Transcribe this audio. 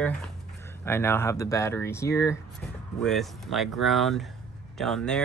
I now have the battery here with my ground down there.